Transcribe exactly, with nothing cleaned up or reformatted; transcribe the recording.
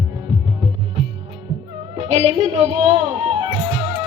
এলেমে নেবো।